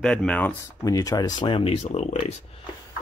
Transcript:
Bed mounts when you try to slam these a little ways.